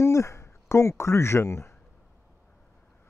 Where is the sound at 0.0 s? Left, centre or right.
Left.